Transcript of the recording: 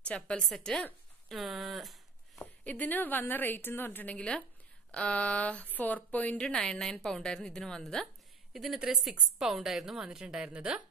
Chappal set. ഇതിന് വന്ന rate എന്ന് പറഞ്ഞിട്ടുണ്ടെങ്കിൽ 4.99 പൗണ്ടായിരുന്നു ഇതിന് വന്നത്. ഇതിന് ഇത്ര 6 പൗണ്ടായിരുന്നു വന്നിട്ടുണ്ടായിരുന്നത്.